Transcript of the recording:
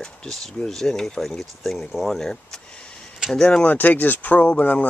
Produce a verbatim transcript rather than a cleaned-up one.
Just as good as any if I can get the thing to go on there. And then I'm gonna take this probe and I'm gonna